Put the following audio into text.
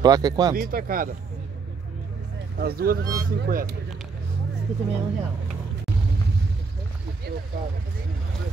Placa é quanto? 30 cada. As duas são 50. Aqui também é R$1.